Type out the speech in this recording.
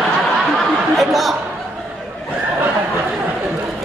ဢၢႆႈၵေႃႈ။